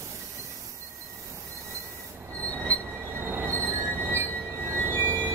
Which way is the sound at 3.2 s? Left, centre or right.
Right.